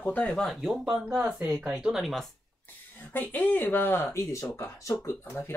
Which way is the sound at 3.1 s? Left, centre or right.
Left.